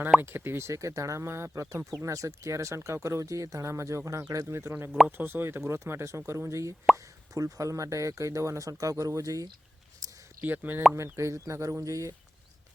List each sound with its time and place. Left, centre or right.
0.2 s speech: right
0.7 s speech: right
10.0 s a sound: right
10.4 s speech: right
10.9 s speech: right